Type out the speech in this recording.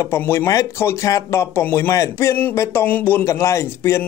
6ម៉ែត្រខូចខាត16ម៉ែត្រ ស្ពានបេតុង4កន្លែង ស្ពាន